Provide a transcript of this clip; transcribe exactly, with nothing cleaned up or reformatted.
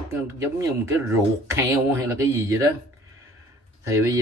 giống như một cái ruột heo hay là cái gì vậy đó. Thì bây